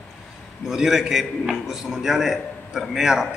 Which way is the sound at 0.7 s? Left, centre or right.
Centre.